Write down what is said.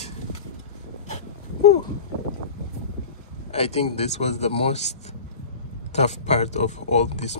Whew. I think this was the most tough part of all this.